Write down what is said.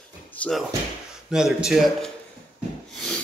So another tip.